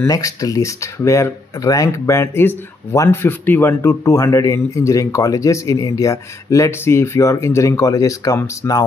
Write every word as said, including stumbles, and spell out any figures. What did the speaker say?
Next list where rank band is one fifty-one to two hundred in engineering colleges in India. Let's see if your engineering colleges comes now.